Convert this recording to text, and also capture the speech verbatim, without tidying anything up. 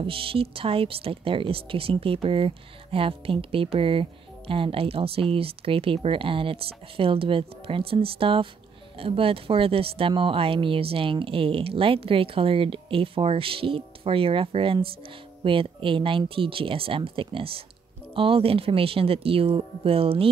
Sheet types, like there is tracing paper, I have pink paper, and I also used gray paper, and it's filled with prints and stuff. But for this demo, I'm using a light gray colored A four sheet for your reference with a ninety G S M thickness. All the information that you will need.